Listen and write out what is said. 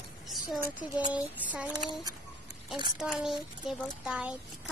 So today, Sunny and Stormy, they both died.